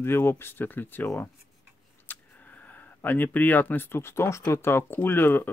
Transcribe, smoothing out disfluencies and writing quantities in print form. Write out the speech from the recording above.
Две лопасти отлетело. А неприятность тут в том, что это кулер.